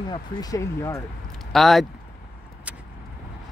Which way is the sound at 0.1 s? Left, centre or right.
Centre.